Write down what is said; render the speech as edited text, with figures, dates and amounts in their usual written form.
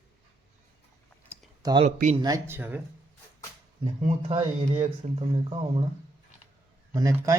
તો હાલો, પિન નાખ છે હવે ને શું થાય એ રિએક્શન તમને કહું હમણાં. મને કાંઈ.